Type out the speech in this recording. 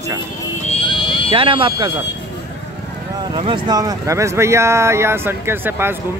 अच्छा, क्या नाम आपका सर? रमेश नाम है। रमेश भैया यहाँ सनकेश से पास घूम।